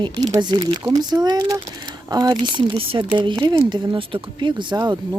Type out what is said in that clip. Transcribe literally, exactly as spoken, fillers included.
І базиліком зелена вісімдесят дев'ять гривень дев'яносто копійок за одну.